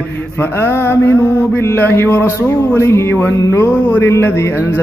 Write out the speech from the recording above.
فآمنوا بالله ورسوله والنور الذي أنزل.